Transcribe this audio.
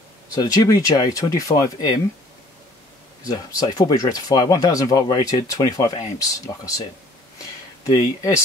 So the GBJ 25M is a, say, full bridge rectifier, 1000 volt rated, 25 amps, like I said. The